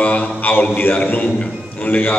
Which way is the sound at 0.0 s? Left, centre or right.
Left.